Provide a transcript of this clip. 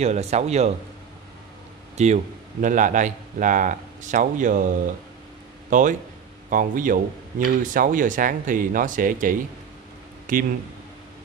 Giờ là 6 giờ chiều nên là đây là 6 giờ tối. Còn ví dụ như 6 giờ sáng thì nó sẽ chỉ kim.